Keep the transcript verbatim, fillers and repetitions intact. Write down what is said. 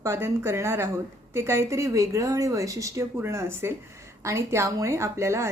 उत्पादन करणार आहोत ते काहीतरी वेगळं आणि वैशिष्ट्यपूर्ण असेल आणि त्यामुळे आपल्याला.